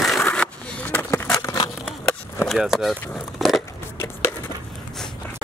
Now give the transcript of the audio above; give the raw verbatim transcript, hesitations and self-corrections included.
I guess that's.